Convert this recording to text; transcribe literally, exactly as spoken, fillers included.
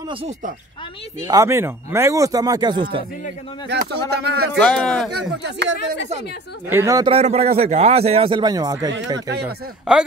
No me asusta. A mí sí. A mí no. Me gusta más que asusta. Me asusta más aquel porque así es de gusano. Y no lo trajeron para acá cerca. Ah, se lleva el baño. Ok, ok, ok.